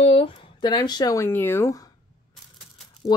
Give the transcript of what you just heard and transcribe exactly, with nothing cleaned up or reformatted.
That I'm showing you.